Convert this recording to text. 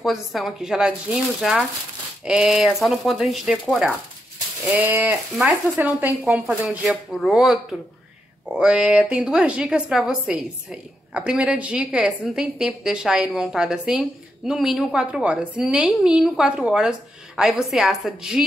Disposição aqui, geladinho já, só no ponto da gente decorar. Mas se você não tem como fazer um dia por outro, tem duas dicas pra vocês aí. A primeira dica é, se não tem tempo de deixar ele montado assim, no mínimo 4 horas. Se nem mínimo 4 horas, aí você assa.